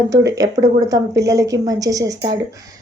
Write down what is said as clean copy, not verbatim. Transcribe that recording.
భగవంతుడు ఎప్పుడు కూడా తమ పిల్లలకి మంచి చేస్తాడు.